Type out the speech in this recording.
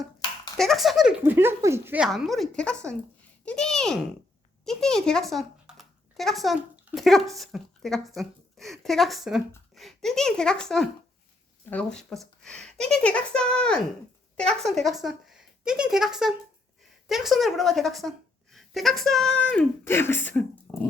대각선으로 물려고 왜 안 물어? 대각선. 띵띵! 띵띵이 대각선. 대각선. 대각선. 대각선. 대각선. 띵띵 대각선. 나가고 싶어서. 띵띵 대각선. 대각선. 대각선. 띵띵 대각선. 대각선을 물어봐. 대각선. 대각선. 대각선.